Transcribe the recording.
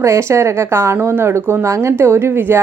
പ്രേക്ഷകരൊക്കെ കാണുമെന്നോ എടുക്കുമെന്നോ അങ്ങനത്തെ ഒരു വിചാരം.